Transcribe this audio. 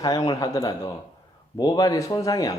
사용을 하더라도 모발이 손상이 안